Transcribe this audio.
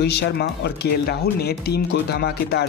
रोहित शर्मा और केएल राहुल ने टीम को धमाकेदार।